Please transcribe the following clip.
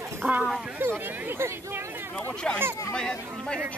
No, watch out. You might hit.